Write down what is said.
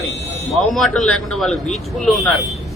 మొహమాటం లేకుండా వాళ్ళు రీచబుల్ ఉన్నారు.